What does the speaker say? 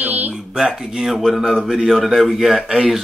And we back again with another video. Today we got Asia.